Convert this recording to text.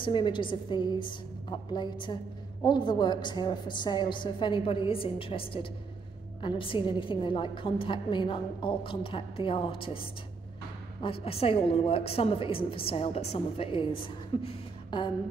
Some images of these up later. All of the works here are for sale, so if anybody is interested and have seen anything they like, contact me and I'll contact the artist. I say all of the work, some of it isn't for sale, but some of it is.